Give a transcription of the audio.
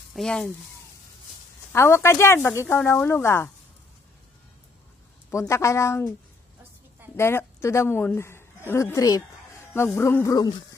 Ayan. Hawak ka dyan pag ikaw nahulog ah. Punta ka ng to the moon. Road trip. Mag-brum-brum.